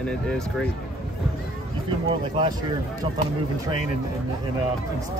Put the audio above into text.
And it is great. You feel more like last year, jumped on a moving train and